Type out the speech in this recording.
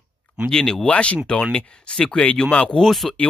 Mjini Washington siku ya Ijumaa kuhusu.